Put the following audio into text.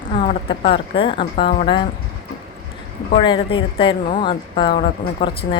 അവിടുത്തെ പാർക്ക്. അപ്പോൾ അവിടെ പുഴയുടെ തീരത്തായിരുന്നു. അപ്പോൾ അവിടെ കുറച്ച് നേരം.